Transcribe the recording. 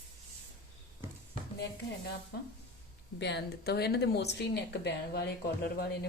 نیک ہیگا آپاں بین دتا ہویا۔ ایہناں دے موسٹلی نیک بین والے، کالر والے نیں۔